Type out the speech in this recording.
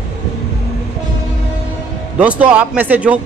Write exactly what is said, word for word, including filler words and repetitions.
दोस्तों, आप में से जो।